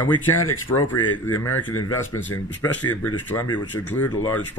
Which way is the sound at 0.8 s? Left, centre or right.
Centre.